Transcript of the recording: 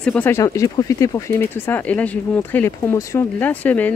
C'est pour ça que j'ai profité pour filmer tout ça. Et là, je vais vous montrer les promotions de la semaine.